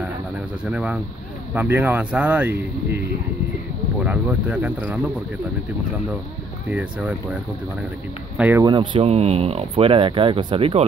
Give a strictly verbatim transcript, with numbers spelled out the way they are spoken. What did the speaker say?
Las negociaciones van, van bien avanzadas y, y por algo estoy acá entrenando, porque también estoy mostrando mi deseo de poder continuar en el equipo. ¿Hay alguna opción fuera de acá de Costa Rica?